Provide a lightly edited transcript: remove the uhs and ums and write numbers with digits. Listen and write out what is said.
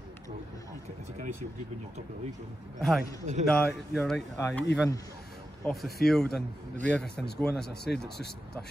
Well, if you can't feel good when you're top of the league. Aye, no, you're right. Aye, even off the field and the way everything's going, as I said, it's just a